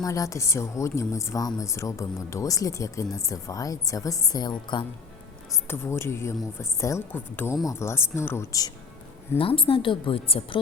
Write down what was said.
Малята, сьогодні ми з вами зробимо дослід, який називається веселка. Створюємо веселку вдома власноруч. Нам знадобиться